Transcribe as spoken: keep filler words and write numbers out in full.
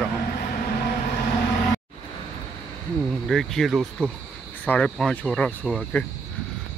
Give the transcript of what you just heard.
देखिए दोस्तों, साढ़े पाँच हो रहा सुबह के।